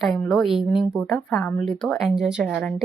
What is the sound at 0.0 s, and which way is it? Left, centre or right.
Speech, centre.